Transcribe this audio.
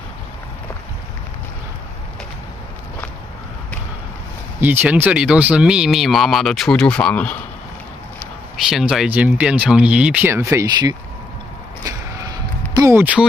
以前这里都是密密麻麻的出租房啊，现在已经变成一片废墟。不出。